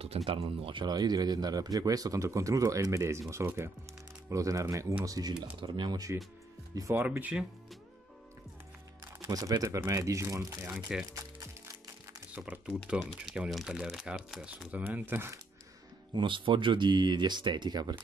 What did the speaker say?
Tentare non nuoce. Allora io direi di andare ad aprire questo, tanto il contenuto è il medesimo, solo che volevo tenerne uno sigillato. Armiamoci di forbici. Come sapete, per me Digimon è anche e soprattutto, cerchiamo di non tagliare le carte assolutamente, uno sfoggio di estetica, perché